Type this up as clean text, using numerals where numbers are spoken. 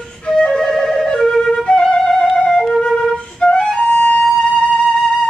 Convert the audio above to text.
(no speech)